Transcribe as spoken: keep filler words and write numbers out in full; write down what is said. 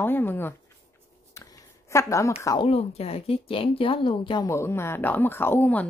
Nha mọi người. Khách đổi mật khẩu luôn, trời kiết chán chết luôn, cho mượn mà đổi mật khẩu của mình.